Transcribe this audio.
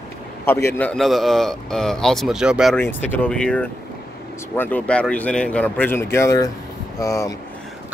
Probably get another Ultima gel battery and stick it over here. So run dual batteries in it and gonna bridge them together.